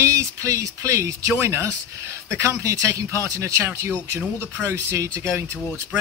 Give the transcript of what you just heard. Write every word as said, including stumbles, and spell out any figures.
Please, please, please join us. The company are taking part in a charity auction. All the proceeds are going towards